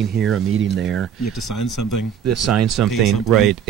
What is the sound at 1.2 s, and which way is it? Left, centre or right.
Speech, left.